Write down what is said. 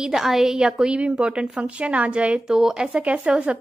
ईद आए या कोई भी इम्पोर्टेंट फंक्शन आ जाए तो ऐसा कैसे हो सकता।